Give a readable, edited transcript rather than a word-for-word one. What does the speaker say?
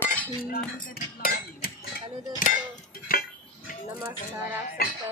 Hello दोस्तों, नमस्कार। आप सब।